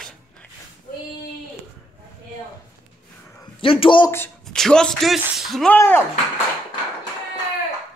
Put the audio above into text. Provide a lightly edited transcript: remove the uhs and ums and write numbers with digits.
Wee! I failed. The Dog's Justice Slam! Yeah!